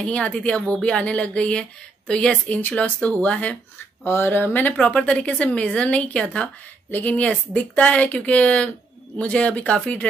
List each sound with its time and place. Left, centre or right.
0.0 s speech: centre
4.0 s speech: left